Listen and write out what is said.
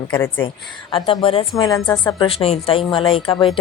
करायचं आहे. आता बऱ्याच महिलांचा असा प्रश्न येईल, ताई मला एका बैठक.